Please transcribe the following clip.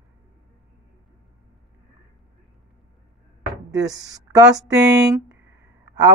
Disgusting. I